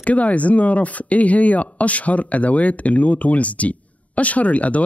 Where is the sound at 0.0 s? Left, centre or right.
Left.